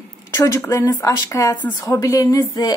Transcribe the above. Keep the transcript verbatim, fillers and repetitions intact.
Çocuklarınız, aşk hayatınız, hobileriniz,